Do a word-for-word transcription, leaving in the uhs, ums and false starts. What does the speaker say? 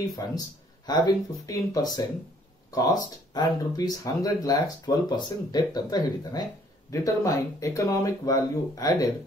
Funds having fifteen percent cost and rupees hundred lakhs twelve percent debt ಅಂತ ಹೇಳಿದ್ದಾನೆ. Determine economic value added.